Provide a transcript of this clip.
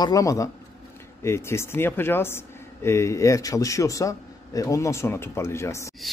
Toparlamadan testini yapacağız. Eğer çalışıyorsa ondan sonra toparlayacağız.